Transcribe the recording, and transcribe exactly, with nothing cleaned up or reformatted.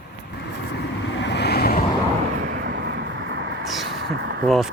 Клас.